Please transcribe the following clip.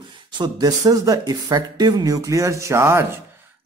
So this is the effective nuclear charge.